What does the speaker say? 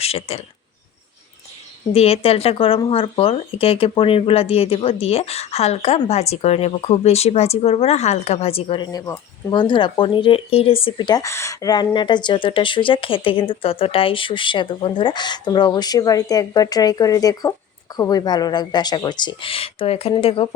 তেল দিয়ে তেলটা গরম হওয়ার পর একে একে পনিরগুলো দিয়ে দেব, দিয়ে হালকা ভাজি করে নেব। খুব বেশি ভাজি করব না, হালকা ভাজি করে নেব। বন্ধুরা, পনিরের এই রেসিপিটা রান্নাটা যতটা সোজা খেতে কিন্তু ততটাই সুস্বাদু। বন্ধুরা, তোমরা অবশ্যই বাড়িতে একবার ট্রাই করে দেখো, খুবই ভালো লাগবে আশা করছি। তো এখানে দেখো।